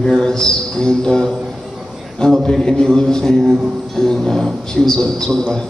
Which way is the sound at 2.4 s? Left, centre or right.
Centre.